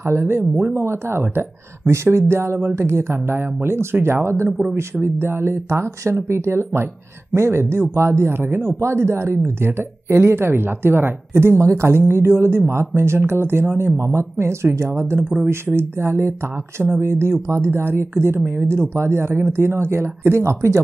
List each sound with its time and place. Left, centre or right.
0.0 s a woman's voice: right